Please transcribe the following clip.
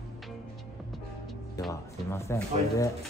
ではすいません、これで。